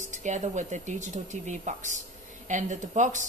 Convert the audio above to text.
Together with the digital TV box. And the box